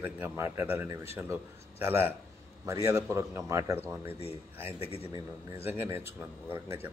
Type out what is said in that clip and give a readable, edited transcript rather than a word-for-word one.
రకంగా మాట్లాడాలనే విషయంలో చాలా మర్యాదపూర్వకంగా మాట్లాడతాం అనేది ఆయన దగ్గర నేను నిజంగా నేర్చుకున్నాను ఒక రకంగా.